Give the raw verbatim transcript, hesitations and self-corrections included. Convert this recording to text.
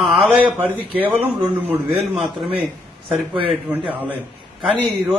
ఆలయ పరిధి కేవలం రెండు మూడు వేలు మాత్రమే సరిపోయేటువంటి ఆలయం. కానీ ఈ రోజు.